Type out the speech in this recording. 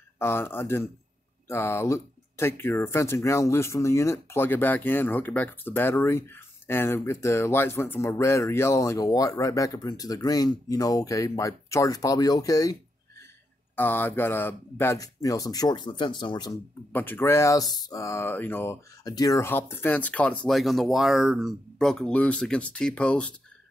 I didn't take your fence and ground loose from the unit, plug it back in, or hook it back up to the battery. And if the lights went from a red or yellow and they go right back up into the green, you know, okay, my charger's probably okay. I've got a bad, you know, some shorts in the fence somewhere, some bunch of grass, you know, a deer hopped the fence, caught its leg on the wire and broke it loose against the T-post.